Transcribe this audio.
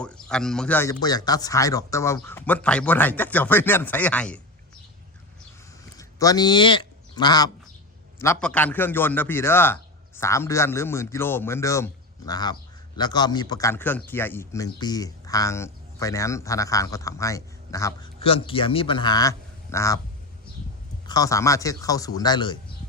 อันบางเทื่อบ่อยากตัดสายดอก แต่ว่ามันไปบ่ได้จักจะไฟแนนซ์ใส่ให้ ตัวนี้นะครับ รับประกันเครื่องยนต์นะพี่เด้อ3 เดือนหรือ10,000กิโลเหมือนเดิมนะครับ แล้วก็มีประกันเครื่องเกียร์อีก 1 ปีทางไฟแนนซ์ธนาคารเขาทำให้นะครับ เครื่องเกียร์มีปัญหานะครับ เข้าสามารถเช็คเข้าศูนย์ได้เลย